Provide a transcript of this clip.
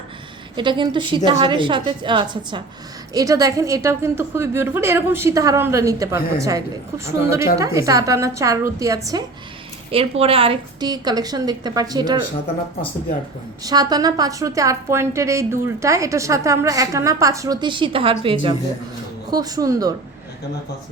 এটা কিন্তু সীতাহারের সাথে। আচ্ছা, এটা দেখেন, এটাও কিন্তু খুবই বিউটিফুল। এরকম সীতাহারও আমরা নিতে পারবো চাইলে। খুব সুন্দর এটা। এটা 8 আনা 4 রতি আছে। এরপরে আরেকটি কালেকশন দেখতে পাচ্ছি, এটা 7 আনা 5 রতি 8 পয়েন্ট। 7 আনা 5 রতি 8 পয়েন্টের এই দুলটা, এটার সাথে আমরা 1 আনা 5 রতি সীতাহার পেয়ে যাব। খুব সুন্দর। 1 আনা 5।